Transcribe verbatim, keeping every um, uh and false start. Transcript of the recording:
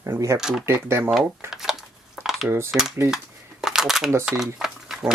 and we have to take them out. So simply open the seal from